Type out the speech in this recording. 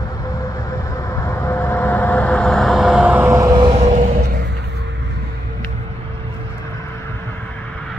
(no speech)